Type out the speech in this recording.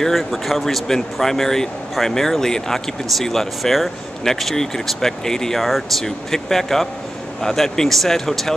Recovery's been primarily an occupancy-led affair. Next year, you could expect ADR to pick back up. That being said, hotel